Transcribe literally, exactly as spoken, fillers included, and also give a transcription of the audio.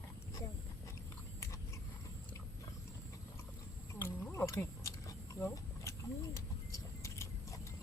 อืมพริก เนาะ